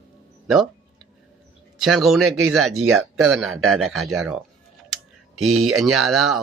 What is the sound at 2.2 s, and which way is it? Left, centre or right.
Speech, right.